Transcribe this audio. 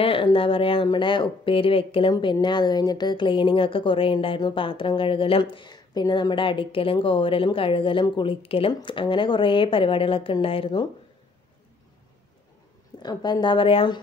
എന്താ പറയുക, നമ്മുടെ ഉപ്പേരി വെക്കലും പിന്നെ അത് കഴിഞ്ഞിട്ട് ക്ലീനിങ്ങൊക്കെ കുറേ ഉണ്ടായിരുന്നു. പാത്രം കഴുകലും പിന്നെ നമ്മുടെ അടിക്കലും കോരലും കഴുകലും കുളിക്കലും അങ്ങനെ കുറേ പരിപാടികളൊക്കെ ഉണ്ടായിരുന്നു. അപ്പോൾ എന്താ പറയുക,